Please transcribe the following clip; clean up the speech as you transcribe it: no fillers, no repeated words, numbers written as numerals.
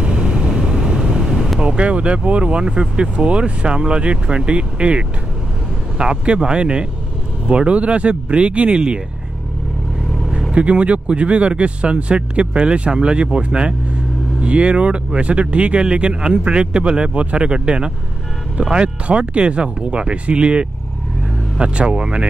Okay, Udaipur 154, Shamlaji 28। आपके भाई ने वडोदरा से ब्रेक ही नहीं लिए क्योंकि मुझे कुछ भी करके सनसेट के पहले शामलाजी पहुंचना है। ये रोड वैसे तो ठीक है लेकिन अनप्रेडिक्टेबल है, बहुत सारे गड्ढे हैं ना, तो I thought कि ऐसा होगा, इसीलिए अच्छा हुआ मैंने।